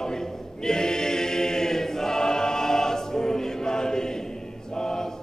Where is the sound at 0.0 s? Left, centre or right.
Centre.